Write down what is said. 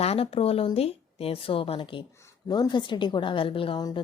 Plan approval ఉంది. So మనకి loan facility కూడా అవైలబుల్గా ఉంటుంది.